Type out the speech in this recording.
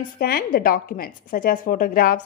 Scan the documents such as photographs.